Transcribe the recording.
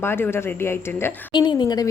ഇവിടെ റെഡി ആയിട്ടുണ്ട്. ഇനി നിങ്ങളുടെ